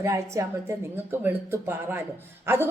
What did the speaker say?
ഒരാഴ്ച ആകുമ്പോഴത്തെ നിങ്ങൾക്ക് വെളുത്ത് പാറാലോ. അത്.